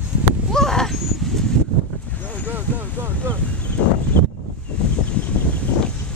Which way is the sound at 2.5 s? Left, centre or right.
Right.